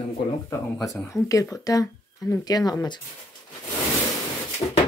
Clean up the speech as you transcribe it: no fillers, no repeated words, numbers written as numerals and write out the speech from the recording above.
Hung kel phot ta, a nung tiang a um a chu.